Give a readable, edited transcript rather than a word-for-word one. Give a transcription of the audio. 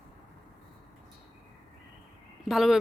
ভালোভাবে।